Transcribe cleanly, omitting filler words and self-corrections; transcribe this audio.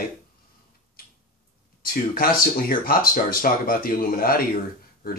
To constantly hear pop stars talk about the Illuminati or